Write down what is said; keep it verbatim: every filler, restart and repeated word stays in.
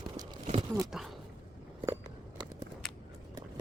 Ano to?